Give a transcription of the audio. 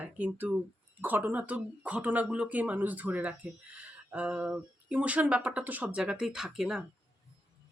কিন্তু ঘটনা তো ঘটনাগুলোকেই মানুষ ধরে রাখে। ইমোশন ব্যাপারটা তো সব জায়গাতেই থাকে না।